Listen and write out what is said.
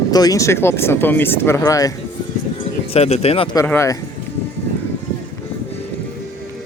То інший хлопець на тому місці тепер грає. Це дитина тепер грає.